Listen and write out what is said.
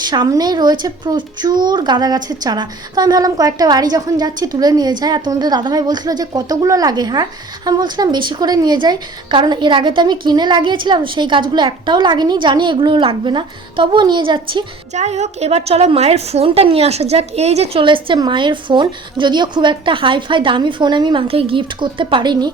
সামনেই রয়েছে প্রচুর গাঁদা গাছের চারা। তো আমি ভাবলাম কয়েকটা বাড়ি যখন যাচ্ছি তুলে নিয়ে যাই। আর তোমাদের দাদাভাই বলছিল যে কতগুলো লাগে, হ্যাঁ আমি বলছিলাম বেশি করে নিয়ে যাই, কারণ এর আগে তো আমি কিনে লাগিয়েছিলাম, সেই গাছগুলো একটাও লাগেনি, জানি এগুলোও লাগবে না, তবুও নিয়ে যাচ্ছি। যাই হোক, এবার চলো মায়ের ফোনটা নিয়ে আসা যাক। এই যে চলে এসছে মায়ের ফোন, যদিও খুব একটা হাইফাই দামি ফোন আমি মাকে গিফট করতে পারিনি।